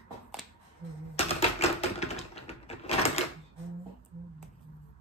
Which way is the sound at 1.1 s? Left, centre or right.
Centre.